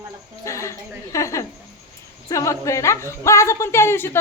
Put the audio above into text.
चमकतोय ना? माझं पण त्या दिवशी.